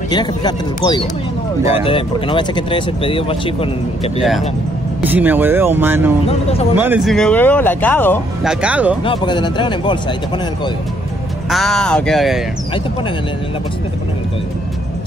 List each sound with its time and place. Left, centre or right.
0.1 s speech: centre
5.0 s speech: centre
6.2 s speech: centre
6.8 s speech: centre
9.0 s speech: centre
11.5 s speech: centre